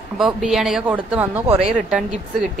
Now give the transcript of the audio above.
അപ്പോൾ ബിരിയാണിയൊക്കെ കൊടുത്ത് വന്നു. കുറേ റിട്ടേൺ ഗിഫ്റ്റ്സ് കിട്ടി.